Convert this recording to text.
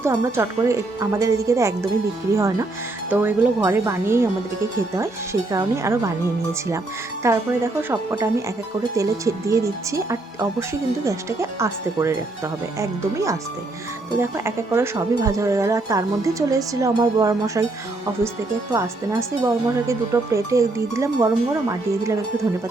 তো আমরা চট করে আমাদের এদিকে তো একদমই বিক্রি হয় না, তো এগুলো ঘরে বানিয়েই আমাদেরকে খেতে হয়, সেই কারণেই আরও বানিয়ে নিয়েছিলাম। তারপরে দেখো সবকটা আমি এক এক করে তেলে দিয়ে দিচ্ছি। আর অবশ্যই কিন্তু গ্যাসটাকে আস্তে করে রাখতে হবে, একদমই আস্তে। তো দেখো এক এক করে সবই ভাজা হয়ে গেল। আর তার মধ্যে চলে এসেছিলো আমার বরমশাই অফিস থেকে। তো আসতে না আসতেই বরমশাইকে দুটো প্লেটে দিয়ে দিলাম গরম গরম, আর দিয়ে দিলাম একটু ধনেপাতা।